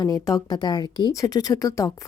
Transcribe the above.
মানে ত্বক পাতা আর কি, ছোট ছোট ত্বক।